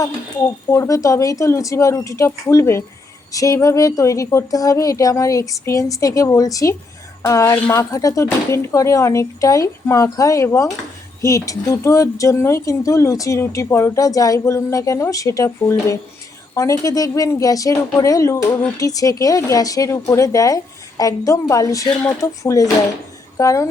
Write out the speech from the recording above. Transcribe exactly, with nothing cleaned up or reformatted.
পড়বে তবেই তো লুচি বা রুটিটা ফুলবে, সেইভাবে তৈরি করতে হবে। এটা আমার এক্সপিরিয়েন্স থেকে বলছি। আর মাখাটা তো ডিপেন্ড করে অনেকটাই, মাখা এবং হিট দুটোর জন্যই কিন্তু লুচি, রুটি, পরোটা যাই বলুন না কেন সেটা ফুলবে। অনেকে দেখবেন গ্যাসের উপরে রুটি ছেঁকে গ্যাসের উপরে দেয়, একদম বালিশের মতো ফুলে যায়। কারণ।